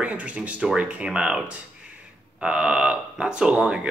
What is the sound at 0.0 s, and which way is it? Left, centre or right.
Speech, right.